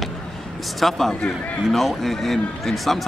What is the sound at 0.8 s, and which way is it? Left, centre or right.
A man's voice, centre.